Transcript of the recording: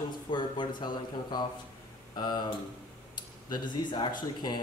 For Bordetella and kennel cough. The disease actually can.